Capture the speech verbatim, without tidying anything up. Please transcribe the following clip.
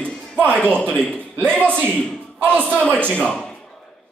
Vahekohtunik Leivo Siim. Alustame matšiga.